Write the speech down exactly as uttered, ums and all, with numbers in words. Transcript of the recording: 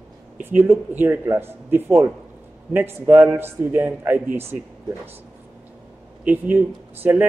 If you look here, class, default, next val student I D sequence. If you select